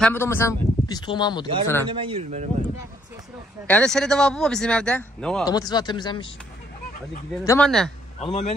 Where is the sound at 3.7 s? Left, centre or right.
Centre.